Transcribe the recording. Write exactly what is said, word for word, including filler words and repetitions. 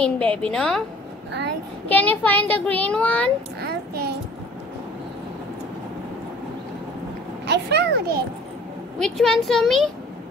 Baby, no? I Can you find the green one? Okay. I found it. Which one, Sumi?